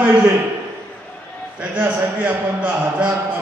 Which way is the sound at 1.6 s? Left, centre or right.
Centre.